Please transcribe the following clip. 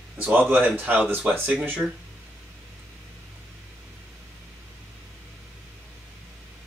And so I'll go ahead and tile this wet signature.